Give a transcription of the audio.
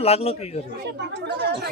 লাগলো কি করে?